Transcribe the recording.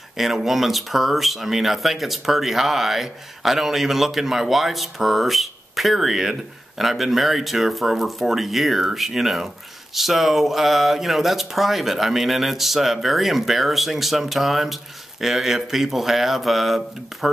In a woman's purse. I mean, I think it's pretty high. I don't even look in my wife's purse, period. And I've been married to her for over 40 years, you know. So, you know, that's private. I mean, and it's very embarrassing sometimes if people have